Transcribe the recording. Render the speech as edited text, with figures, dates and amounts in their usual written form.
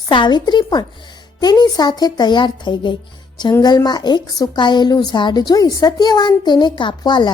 સાવિત્રી પણ તેની સાથે તૈયાર થઈ ગઈ. જંગલમાં એક સુકાયેલું ઝાડ જોઈ સત્યવાન તેને કાપવા લાગ્યો.